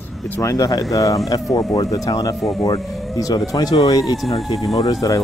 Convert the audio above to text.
It's running the F4 board, the Talon F4 board. These are the 2208 1800 kV motors that I